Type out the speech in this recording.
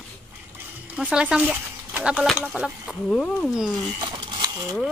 মই চলাই চাম দিয়া। অলপ অলপ অলপ অলপ।